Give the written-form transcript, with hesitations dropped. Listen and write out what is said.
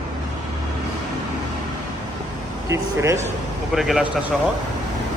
কি ফ্রেশ, উপরে গ্লাসটা সহ।